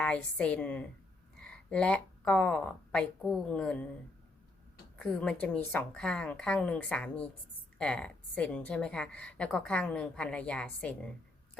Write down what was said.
ายเซ็น และก็ไปกู้เงิน คือมันจะมีสองข้าง ข้างหนึ่งสามี เซ็นใช่ไหมคะ แล้วก็ข้างหนึ่งภรรยาเซ็น